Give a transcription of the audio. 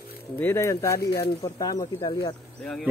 Beda yang tadi, yang pertama kita lihat.